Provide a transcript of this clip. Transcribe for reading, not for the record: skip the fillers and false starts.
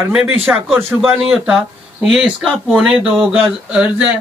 घर में भी शक और शुबा नहीं होता। ये इसका 1.75 गज अर्ज है।